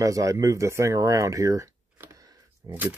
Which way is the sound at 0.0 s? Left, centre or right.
Right.